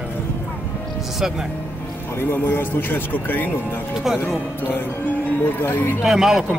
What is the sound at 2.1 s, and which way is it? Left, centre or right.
Speech, left.